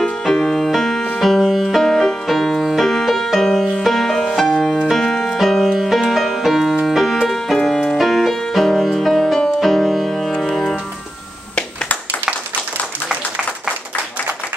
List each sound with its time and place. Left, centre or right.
0.2 s music: centre
2.6 s music: centre
2.9 s music: centre
4.9 s keyboard: centre
5.7 s music: centre
7.5 s keyboard: centre
8.0 s music: centre
13.1 s a sound: right